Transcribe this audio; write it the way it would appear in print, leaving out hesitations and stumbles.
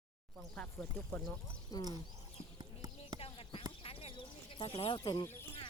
ฟังพระสวดจุกก่อนเนาะ อืม นี่ต้องกระถางฉันเนี่ยลุงนี่ สักแล้วเส้น ลุงห้า